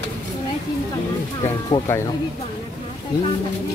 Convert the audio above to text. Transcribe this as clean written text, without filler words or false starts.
แวะชิมก่อนนะคะ แกงคั่วไก่เนาะ ไม่ผิดหวังนะคะ